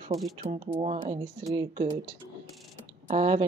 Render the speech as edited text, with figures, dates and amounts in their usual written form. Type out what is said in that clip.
for vitumbua, and it's really good. I haven't